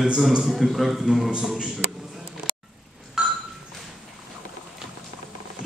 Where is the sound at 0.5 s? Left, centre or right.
Centre.